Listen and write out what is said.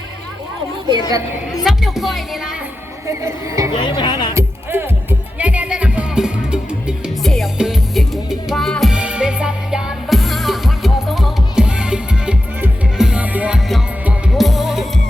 โอ้มือเบียดกันซ้ำนิ้วก้อยนี่ล่ะ เดี๋ยวไปหาหน่ะ เออยายแน่แต่นักร้อง เสียงปืนยิงฟ้าเป็นสัญญาณว่าฮักขอตก เมื่อปวดน้องบอกโพ